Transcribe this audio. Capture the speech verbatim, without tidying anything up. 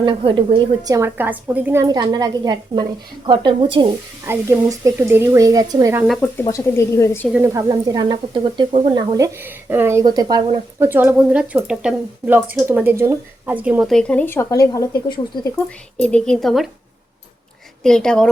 রান্নাঘরে ঢুকবো, এই হচ্ছে আমার কাজ। প্রতিদিন আমি রান্নার আগে ঘ্যাট মানে ঘরটা মুছে নিই। আজকে মুছতে একটু দেরি হয়ে গেছে, মানে রান্না করতে বসাতে দেরি হয়ে গেছে, সেজন্য ভাবলাম যে রান্না করতে করতে করবো, না হলে এগোতে পারবো না। তো চলো বন্ধুরা, ছোট্ট একটা ব্লগ ছিল তোমাদের জন্য আজকের মতো এখানেই। সকালে ভালো থেকো, সুস্থ থেকো। এদিকে কিন্তু আমার তেলটা গরম।